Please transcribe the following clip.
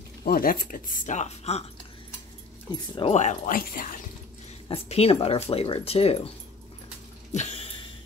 Oh, that's good stuff, huh? He says, oh, I like that. That's peanut butter flavored, too.